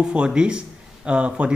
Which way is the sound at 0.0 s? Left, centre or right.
Centre.